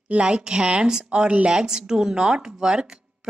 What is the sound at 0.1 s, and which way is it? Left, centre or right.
A woman's voice, right.